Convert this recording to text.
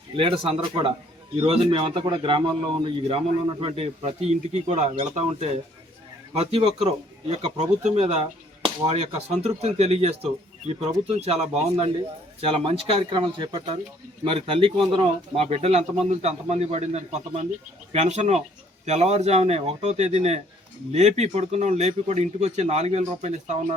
Leaders అందరూ కూడా ఈ రోజు మేమంతా కూడా గ్రామాల్లో ఉన్న ఈ గ్రామంలో ఉన్నటువంటి ప్రతి ఇంటికి కూడా వెళతా ఉంటే ప్రతి ఒక్కరూ ఈ యొక్క ప్రభుత్వం మీద వారి యొక్క సంతృప్తిని తెలియజేస్తూ ఈ ప్రభుత్వం చాలా బాగుందండి, చాలా మంచి కార్యక్రమాలు చేపట్టారు. మరి తల్లికి వందనం మా బిడ్డలు ఎంతమంది ఉంటే అంతమంది పడిందని కొంతమంది, పెన్షన్ తెల్లవారుజామునే 1వ తేదీనే లేపి పడుకున్నాం లేపి కూడా ఇంటికి వచ్చి 4,000 రూపాయలు ఇస్తా ఉన్నారు.